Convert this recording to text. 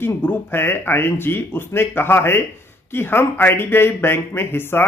group है ING, उसने कहा है कि हम IDBI bank में हिस्सा